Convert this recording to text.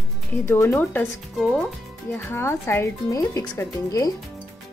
ये दोनों टस्क को यहाँ साइड में फिक्स कर देंगे।